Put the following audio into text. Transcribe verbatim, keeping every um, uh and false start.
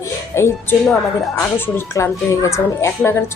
এই জন্য আমাদের আরও শরীর ক্লান্ত হয়ে গেছে, মানে এক নাগাড়ে।